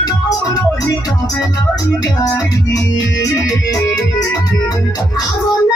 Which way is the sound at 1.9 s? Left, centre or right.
Left.